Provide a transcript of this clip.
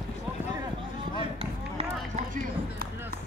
Çok iyi.